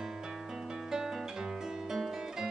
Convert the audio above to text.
(no speech)